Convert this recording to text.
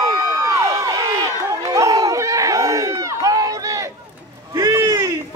Hold it!